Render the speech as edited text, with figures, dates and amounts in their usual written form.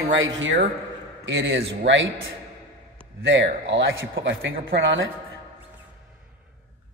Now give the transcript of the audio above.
Right here, it is right there. I'll actually put my fingerprint on it.